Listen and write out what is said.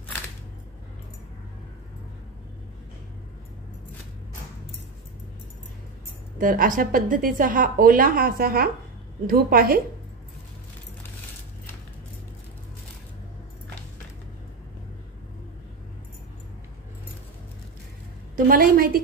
तर अशा पद्धतीचा हा ओला हा असा हा धूप आहे. तुम्हाला ही माहिती